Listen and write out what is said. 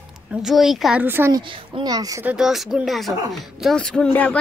जो इकाहरू छ नि उनीहरूसित 10 गुन्डा छ, 10 गुन्डा।